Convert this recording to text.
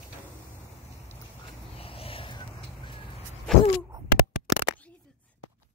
Jesus.